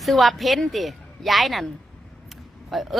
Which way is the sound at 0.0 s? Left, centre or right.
Centre.